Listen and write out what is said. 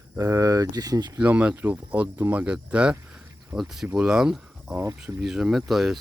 10 km od Dumaguete, od Sibulan. O, przybliżymy, to jest